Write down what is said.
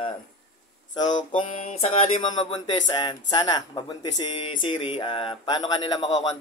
So, kung sakali man mabuntis, and sana mabuntis si Siri, paano kanila makokontak?